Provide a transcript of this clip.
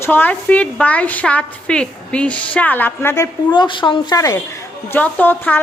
6 feet by 7 fit, বিশাল। আপনাদের পুরো সংসারের যত থালা।